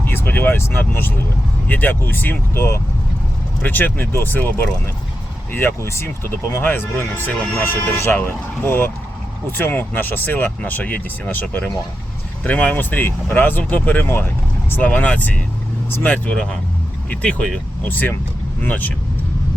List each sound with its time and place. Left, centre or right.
0.0 s vehicle: left
0.8 s speech: left